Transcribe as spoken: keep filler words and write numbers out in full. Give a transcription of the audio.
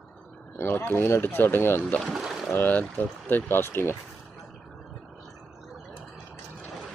ഞങ്ങൾക്ക് മീനടിച്ച് തുടങ്ങിയ എന്താ കാസ്റ്റിങ്.